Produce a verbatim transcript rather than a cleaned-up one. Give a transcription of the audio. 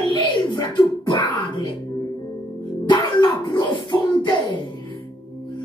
Livre qui parle dans la profondeur.